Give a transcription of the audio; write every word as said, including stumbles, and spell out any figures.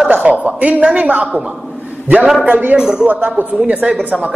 Takhafa, innani ma'akuma. Jangan kalian berdua takut, sungguhnya saya bersama